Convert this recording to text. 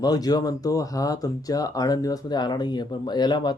मग जीवा म्हणतो, हा तुमच्या आनंद निवासमध्ये आला नाहीये, पण याला मात्र.